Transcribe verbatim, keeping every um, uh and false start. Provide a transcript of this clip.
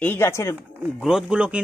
এই গাছের গ্রোথগুলো কিন্তু।